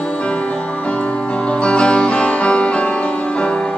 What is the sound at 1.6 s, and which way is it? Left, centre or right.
Music, left.